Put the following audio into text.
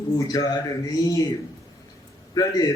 บูชาดังนี้ พระเดช